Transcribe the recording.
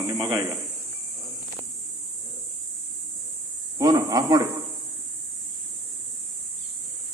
ನಿಮ್ಮ ಮಗ ಈಗ ಫೋನ್ ಆಫ್ ಮಾಡಿ.